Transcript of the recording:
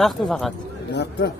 Naqdmi faqat? Naqdga.